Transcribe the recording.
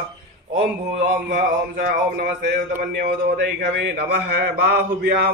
ओम भू ओम व ओम स ओम नमस्ते उतमन्योदोदैकवे नमः। बाहुभ्यां।